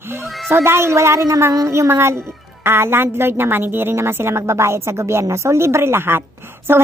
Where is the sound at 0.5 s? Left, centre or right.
Right.